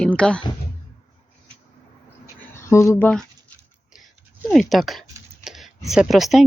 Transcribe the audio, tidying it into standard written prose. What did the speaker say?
Жінка голуба. Ну і так, все простенько.